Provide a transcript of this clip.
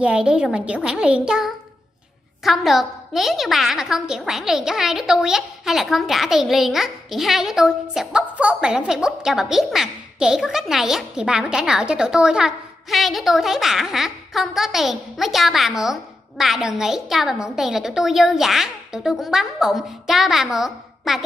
Về đi rồi mình chuyển khoản liền cho. Không được, nếu như bà mà không chuyển khoản liền cho hai đứa tôi á, hay là không trả tiền liền á, thì hai đứa tôi sẽ bóc phốt bà lên Facebook cho bà biết mà. Chỉ có cách này á thì bà mới trả nợ cho tụi tôi thôi. Hai đứa tôi thấy bà hả, không có tiền mới cho bà mượn. Bà đừng nghĩ cho bà mượn tiền là tụi tôi dư giả, tụi tôi cũng bấm bụng cho bà mượn. Bà.